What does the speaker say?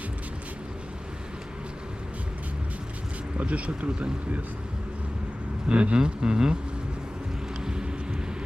Patrz, jeszcze truteń tu jest. Mhm.